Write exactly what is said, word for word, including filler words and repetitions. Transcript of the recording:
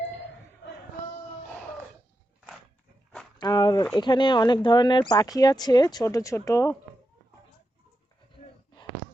আর এখানে অনেক ধরনের পাখি আছে, ছোট ছোট।